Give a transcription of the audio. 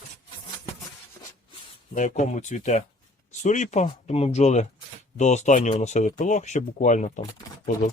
На якому цвіте суріпа, тому бджоли до останнього носили пилок, ще буквально там.